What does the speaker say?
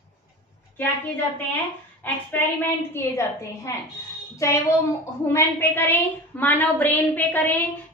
क्या किए जाते हैं? एक्सपेरिमेंट किए जाते हैं, चाहे वो ह्यूमन पे करें, मानव ब्रेन पे करें।